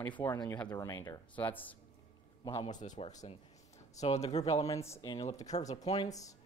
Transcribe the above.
24, and then you have the remainder. So that's how most of this works. And so the group elements in elliptic curves are points.